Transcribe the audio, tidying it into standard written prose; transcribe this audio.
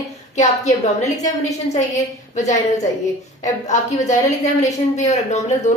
कि आपकी abdominal examination चाहिए, वजाइनल चाहिए। आपकी वजाइनल एग्जामिनेशन पे और एब्डोमिनल दोनों।